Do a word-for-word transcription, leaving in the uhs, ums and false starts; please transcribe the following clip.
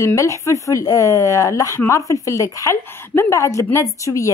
الملح، فلفل آه الأحمر، فلفل الكحل. من بعد البنات زدت شوية.